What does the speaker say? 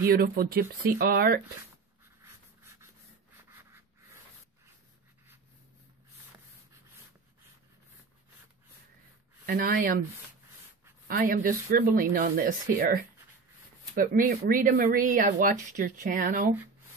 Beautiful gypsy art. And I am just scribbling on this here. But Ritamarie, I watched your channel.